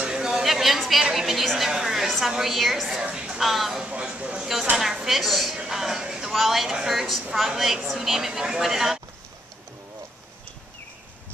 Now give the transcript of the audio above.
Yep, Young's Batter, we've been using it for several years. Goes on our fish, the walleye, the perch, the frog legs, you name it, we can put it on.